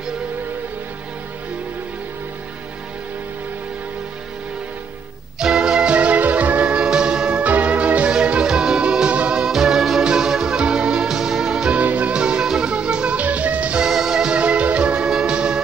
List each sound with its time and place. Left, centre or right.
5.4 s music: centre